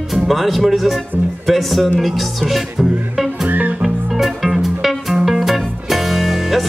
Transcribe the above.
Manchmal ist es besser, nichts zu spüren.